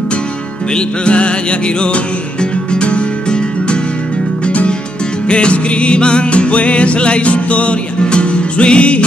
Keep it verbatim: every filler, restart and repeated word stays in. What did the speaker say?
Del Playa Girón. Que escriban pues la historia, su